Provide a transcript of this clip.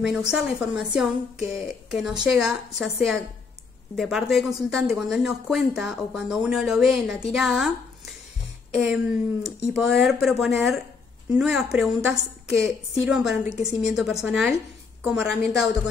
Desmenuzar la información que nos llega, ya sea de parte del consultante cuando él nos cuenta o cuando uno lo ve en la tirada, y poder proponer nuevas preguntas que sirvan para enriquecimiento personal como herramienta de